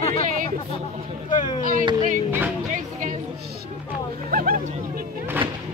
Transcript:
James. I'm ringing James again.